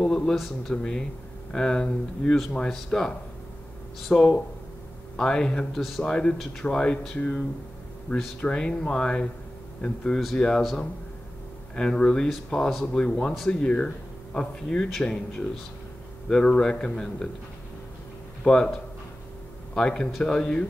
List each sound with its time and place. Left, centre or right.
0.0 s a sound: centre
0.4 s speech: centre
5.8 s speech: centre
6.0 s speech: centre
11.7 s speech: centre
18.4 s speech: centre
19.7 s a man's voice: centre